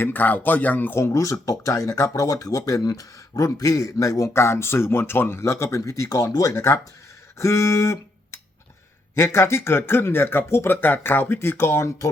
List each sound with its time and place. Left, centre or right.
0.0 s speech: left
0.9 s speech: left
4.4 s speech: left
6.5 s speech: left
7.3 s a sound: left
9.1 s speech: left